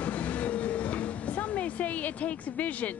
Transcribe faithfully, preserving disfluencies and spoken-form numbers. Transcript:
Some may say it takes vision.